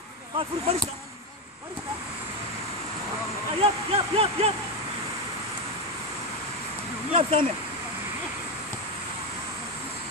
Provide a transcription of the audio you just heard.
Bak vur Barış'la. Barış'la. Ya yap yap yap yap. Yap Sami.